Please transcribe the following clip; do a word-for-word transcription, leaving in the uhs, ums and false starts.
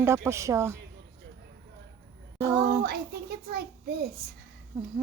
Ganda pa siya. Oh, I think it's like this.